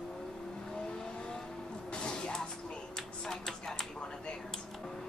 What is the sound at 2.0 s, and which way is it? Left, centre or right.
Music, centre.